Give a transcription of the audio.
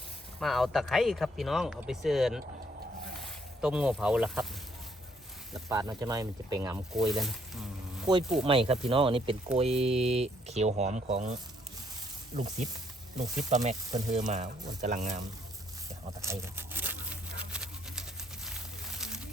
มาเอาตะไคร้ครับพี่น้องเอาไปเสิร์น ต้มงูเผาแล้วครับ แล้วปาดน้อยจะน้อยมันจะไปงำกล้วยแล้วนะ กล้วยปลูกใหม่ครับพี่น้องอันนี้เป็นกล้วย เขียวหอมของ ลุงซิดป้าแม็กเพิ่นเฮอมาโอ้มันกำลังงามเดี๋ยวเอาตะไคร้ก่อน